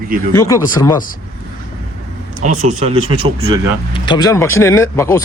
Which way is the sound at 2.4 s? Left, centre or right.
Right.